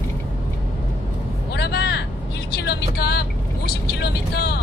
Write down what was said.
오라방 1km 앞 50km.